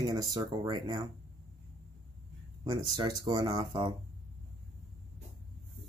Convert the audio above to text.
In a circle right now. When it starts going off, I'll.